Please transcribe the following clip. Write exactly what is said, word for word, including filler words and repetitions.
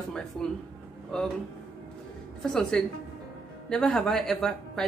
For my phone. Um, the first one said, "Never have I ever cried."